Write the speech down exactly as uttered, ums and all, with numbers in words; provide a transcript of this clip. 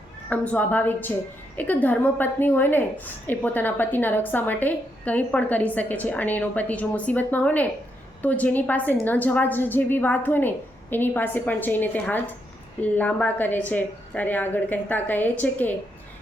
આમ સ્વાભાવિક છે, એક ધર્મપત્ની હોય ને એ પોતાના પતિના રક્ષા માટે કંઈ પણ કરી શકે છે અને એનો પતિ જો મુસીબતમાં હોય ને તો જેની પાસે ન જવા જેવી વાત હોય ને એની પાસે પણ જઈને તે હાથ લાંબા કરે છે. ત્યારે આગળ કહેતા કહે છે કે.